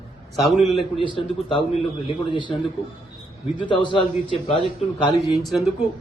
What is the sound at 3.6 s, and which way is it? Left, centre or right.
A man's voice, centre.